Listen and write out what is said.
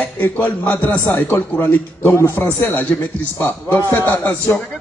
École madrasa, école coranique. Donc le français là, je ne maîtrise pas. Donc faites attention.